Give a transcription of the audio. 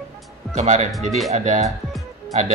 Kemarin. Jadi ada